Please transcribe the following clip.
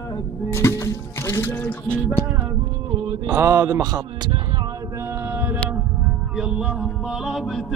هذا مخط. يلا طلبت.